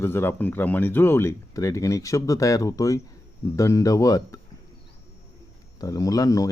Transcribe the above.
जर आपण क्रमाने जुळवले तर या ठिकाणी एक शब्द तयार होतोय, दंडवत. तर मुलांनो,